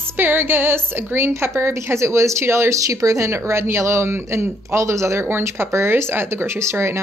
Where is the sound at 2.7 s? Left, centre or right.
Right.